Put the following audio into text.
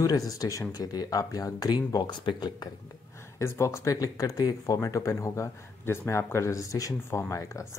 New registration के लिए आप यहाँ ग्रीन बॉक्स पे क्लिक करेंगे। इस बॉक्स पे क्लिक करते ही एक फॉर्मेट ओपन होगा जिसमें आपका रजिस्ट्रेशन फॉर्म आएगा।